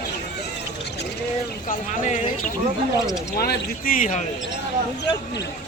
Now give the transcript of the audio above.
মানে দিতেই হবে।